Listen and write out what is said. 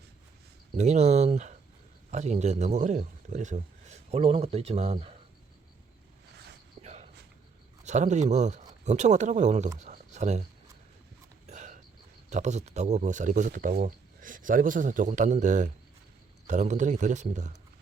능이는 아직 이제 너무 어려요. 그래서 올라오는 것도 있지만 사람들이 뭐 엄청 왔더라고요. 오늘도 산에 잡버섯도 따고 뭐 쌀이버섯도 따고, 쌀이버섯은 조금 땄는데 다른 분들에게 드렸습니다.